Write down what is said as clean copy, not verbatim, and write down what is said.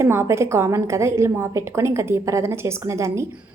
మాపు అయితే కామన్ కదా, ఇల్లు మాపు పెట్టుకొని ఇంకా దీపారాధన చేసుకునేదాన్ని.